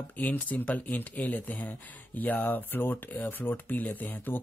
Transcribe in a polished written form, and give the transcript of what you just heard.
Int simple int ए लेते हैं या फ्लोट पी लेते हैं तो वो।